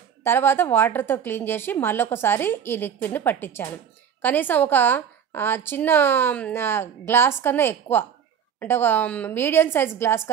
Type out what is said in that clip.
తర్వాత వాటర్తో క్లీన్ చేసి మళ్ళొకసారి ఈ లిక్విడ్ని పట్టించాను. కనీసం ఒక చిన్న గ్లాస్ కన్నా ఎక్కువ, అంటే ఒక medium size glass.